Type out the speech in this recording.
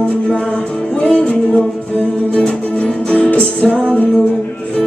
My window pane. It's time to move.